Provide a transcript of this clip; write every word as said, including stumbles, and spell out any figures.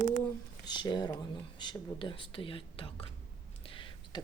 Ще рано, ще буде стояти так.